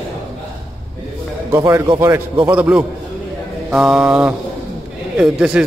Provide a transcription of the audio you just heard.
Go for it, go for it, go for the blue. This is.